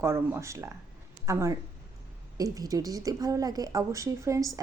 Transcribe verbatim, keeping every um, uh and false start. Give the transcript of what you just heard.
গরম মশলা। আমার এই ভিডিওটি যদি ভালো লাগে অবশ্যই ফ্রেন্ডস।